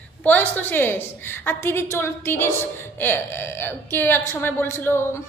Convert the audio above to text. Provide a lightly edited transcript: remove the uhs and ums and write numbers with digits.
বয়স তো শেষ। আর 30 কে এক সময় বলছিল।